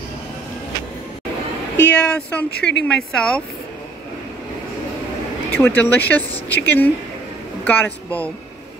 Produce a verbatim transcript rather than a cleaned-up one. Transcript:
Yeah, so I'm treating myself to a delicious chicken goddess bowl.